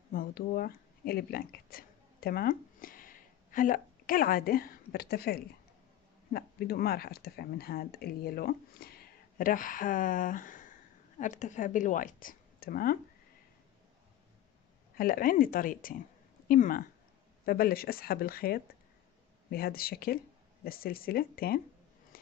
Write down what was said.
موضوع ال blanket. تمام. هلا كالعادة برتفع، لا بدون ما راح ارتفع من هذا ال yellow، راح ارتفع بال white. تمام. هلا عندي طريقتين، اما ببلش اسحب الخيط بهذا الشكل للسلسلتين.